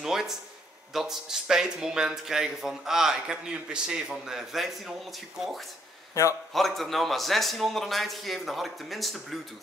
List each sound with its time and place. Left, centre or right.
0.0 s a sound: centre
0.9 s speech: centre
6.2 s a man's voice: left
6.5 s a man's voice: centre